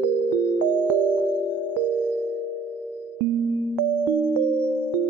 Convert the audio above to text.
(no speech)